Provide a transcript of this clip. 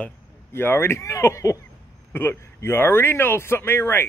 You already know. Look, you already know something ain't right.